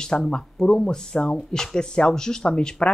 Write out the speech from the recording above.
Está numa promoção especial justamente para